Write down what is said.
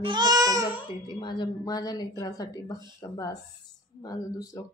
मी फक्त जगते ते माझ्या माझ्या लेकरासाठी फक्त, बास. माझं दुसरं.